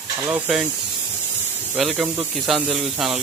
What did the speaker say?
Hello friends, welcome to Kisan Telugu channel.